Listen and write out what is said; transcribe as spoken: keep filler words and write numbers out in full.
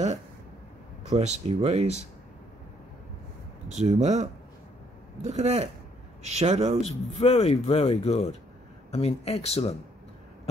Press erase, zoom out. Look at that. Shadows, very, very good. I mean, excellent.